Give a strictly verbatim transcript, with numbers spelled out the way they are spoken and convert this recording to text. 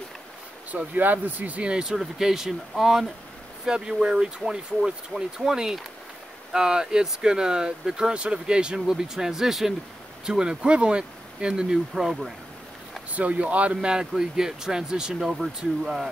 So if you have the C C N A certification on February twenty-fourth, twenty twenty, uh, it's gonna, the current certification will be transitioned to an equivalent in the new program. So you'll automatically get transitioned over to, uh,